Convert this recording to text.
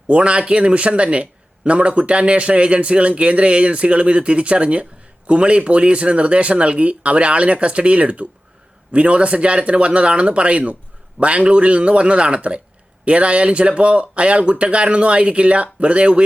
ഓണാക്കിയ നിമിഷം തന്നെ നമ്മുടെ കുറ്റാന്വേഷണ ഏജൻസികളും കേന്ദ്ര ഏജൻസികളും ഇത് തിരിച്ചറിഞ്ഞ് കുമളി പോലീസിന് നിർദ്ദേശം നൽകി അവരാളിനെ കസ്റ്റഡിയിലെടുത്തു. വിനോദസഞ്ചാരത്തിന് വന്നതാണെന്ന് പറയുന്നു. ബാംഗ്ലൂരിൽ നിന്ന് വന്നതാണത്രേ. ഏതായാലും ചിലപ്പോൾ അയാൾ കുറ്റക്കാരനൊന്നും ആയിരിക്കില്ല, വെറുതെ.